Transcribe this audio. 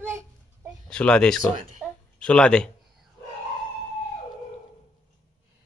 सुला दे इसको, सुला दे।